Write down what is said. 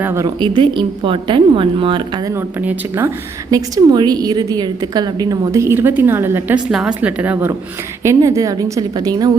வரும். இது important 1 mark, அதை நோட் பண்ணி வச்சுக்கலாம். நெக்ஸ்ட் மொழி இறுதி எழுத்துக்கள் அப்படின்னும் போது 24 லெட்டர்ஸ் லாஸ்ட் லெட்டராக வரும். என்னது அப்படின்னு சொல்லி பார்த்தீங்கன்னா,